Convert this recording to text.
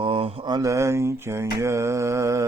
Aleyke ya.